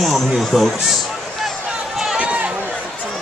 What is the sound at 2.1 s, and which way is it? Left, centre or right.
Run, centre.